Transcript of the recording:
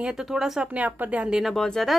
है, तो थोड़ा सा अपने आप पर ध्यान देना बहुत ज़्यादा।